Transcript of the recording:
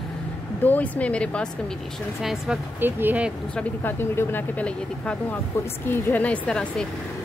दो इसमें मेरे पास कम्बिनेशंस हैं इस वक्त, एक ये है, एक दूसरा भी दिखाती हूँ वीडियो बना के, पहले ये दिखा दूँ आपको। इसकी जो है ना इस तरह से।